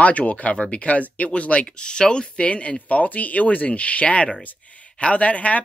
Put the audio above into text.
Module cover because it was like so thin and faulty, it was in shatters. How that happened?